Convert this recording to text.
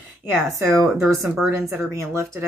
Yeah, so there's some burdens that are being lifted.